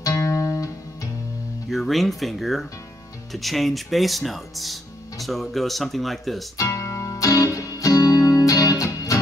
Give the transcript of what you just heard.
Your ring finger to change bass notes. So it goes something like this.